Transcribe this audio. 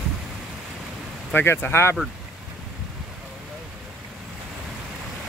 I think that's a hybrid.